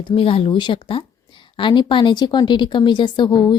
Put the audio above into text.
तुम्ही घालवू शकता आणि पाण्याची क्वांटिटी कमी जास्त होऊ.